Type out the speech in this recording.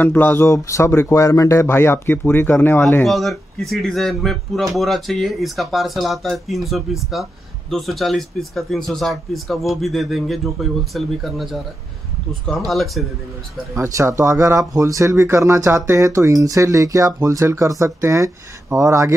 Palazzo सब requirement है भाई आपकी पूरी करने वाले हैं। अगर किसी डिजाइन में पूरा बोरा चाहिए, इसका पार्सल आता है 300 पीस का, 240 पीस का, 360 पीस का, वो भी दे देंगे। जो कोई होलसेल भी करना चाह रहा है तो उसको हम अलग से दे देंगे उसका रेट। अच्छा, तो अगर आप होलसेल भी करना चाहते हैं तो इनसे लेके आप होलसेल कर सकते हैं। और आगे।